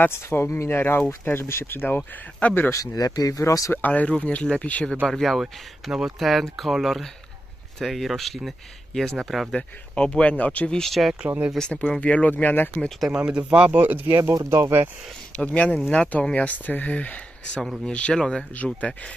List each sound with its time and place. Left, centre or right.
0.0 s speech: left
2.7 s speech: left
3.7 s speech: left
5.0 s speech: centre
5.4 s speech: centre
9.5 s speech: centre
10.7 s speech: centre
11.2 s speech: right
11.5 s speech: centre
13.1 s speech: centre
14.3 s speech: right
15.3 s speech: centre